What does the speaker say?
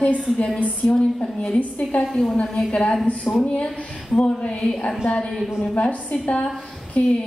Tesi di ammissione infermieristica, che è una mia grande sogno. Vorrei andare all'università che.